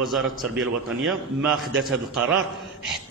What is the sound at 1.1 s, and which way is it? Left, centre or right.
A man's voice, centre.